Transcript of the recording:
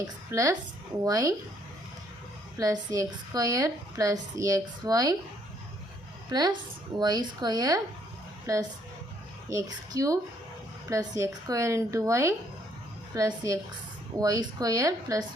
X plus y plus x square plus xy plus y square plus x cube plus x square into y plus x y square plus.